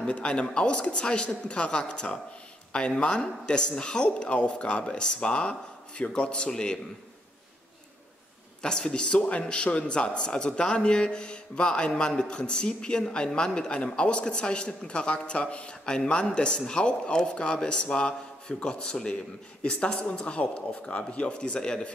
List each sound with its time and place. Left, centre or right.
0.2 s a man's voice: left
8.6 s a man's voice: centre